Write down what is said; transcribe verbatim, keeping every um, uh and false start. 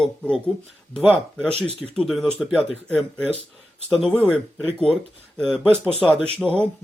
Року два рашистських Ту дев'яносто п'ять М С встановили рекорд е, безпосадочного.